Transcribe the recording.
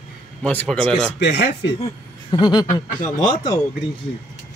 Mostra pra galera. Esse PF? Anota, ô gringuinho.